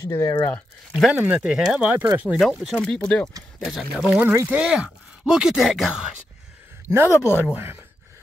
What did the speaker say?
To their venom that they have. I personally don't, but some people do. There's another one right there. Look at that, guys. Another bloodworm.